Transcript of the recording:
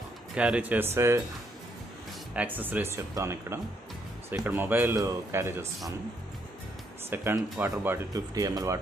Carry చేసే accessories చెప్తాను ఇక్కడ. సో ఇక్కడ మొబైల్ క్యారీ చేస్తాను. Second water bottle, 50 ml water.